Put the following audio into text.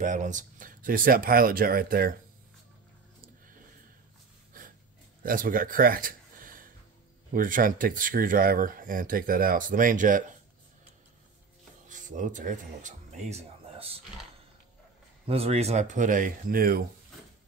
Bad ones. So you see that pilot jet right there. That's what got cracked. We were trying to take the screwdriver and take that out. So the main jet floats. Everything looks amazing on this. This is the reason I put a new